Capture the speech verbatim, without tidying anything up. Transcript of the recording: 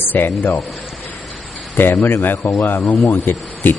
แสนดอก แต่ไม่ได้หมายความว่ามะม่วงจะติด